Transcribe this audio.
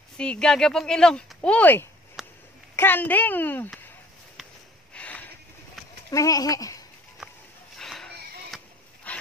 Siga gyapong ilong. Uy. Kanding. Mehehe.